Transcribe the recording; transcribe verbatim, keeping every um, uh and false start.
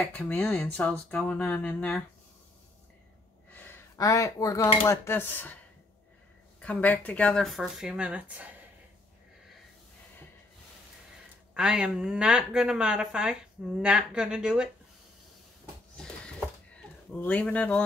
Got chameleon cells going on in there. All right, we're gonna let this come back together for a few minutes. I am not gonna modify, not gonna do it. Leaving it alone.